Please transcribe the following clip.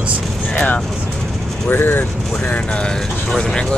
Yeah. We're here in Northern England.